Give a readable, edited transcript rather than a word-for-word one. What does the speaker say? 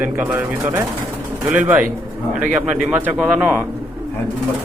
কালারের ভিতরে। জলিল ভাই, এটা কি আপনার ডিম বাচ্চা করানো? হ্যাঁ, ডিম।